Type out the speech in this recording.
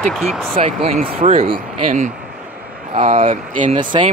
To keep cycling through in the same